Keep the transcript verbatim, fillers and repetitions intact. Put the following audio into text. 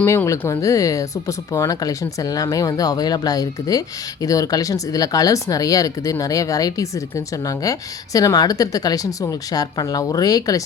உங்களுக்கு வந்து சூப்பர் சூப்பரான கலெக்ஷன்ஸ் எல்லாமே வந்து அவைலபிளாக இருக்குது. இது ஒரு கலெக்ஷன்ஸ். இதில் கலர்ஸ் நிறையா இருக்குது, நிறைய வெரைட்டிஸ் இருக்குதுன்னு சொன்னாங்க. சரி, நம்ம அடுத்தடுத்த கலெக்ஷன்ஸ் உங்களுக்கு ஷேர் பண்ணலாம். ஒரே கலெக்ஷன்.